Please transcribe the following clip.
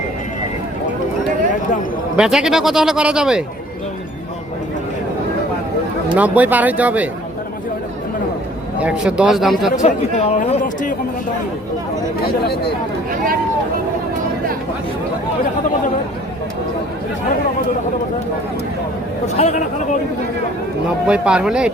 বেচা কিনা কত হলে করা যাবে? 90 পার হইতে হবে। 110 দাম চাচ্ছে। 90 পার হলে।